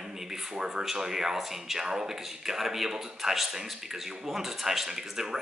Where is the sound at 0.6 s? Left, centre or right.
Right.